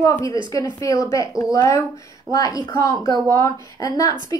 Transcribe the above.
Of you that's going to feel a bit low, like you can't go on, and that's because